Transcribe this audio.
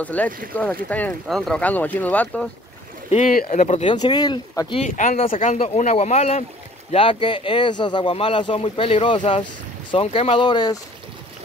Los eléctricos, aquí están trabajando machinos vatos. Y de protección civil, aquí anda sacando una aguamala, ya que esas aguamalas son muy peligrosas, son quemadores.